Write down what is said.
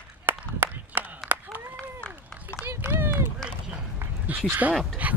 She did good. And she stopped.